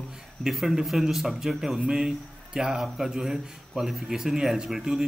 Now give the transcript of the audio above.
Different different जो subject है उनमें क्या आपका जो है क्वालिफिकेशन या एलिजिबिलिटी होनी।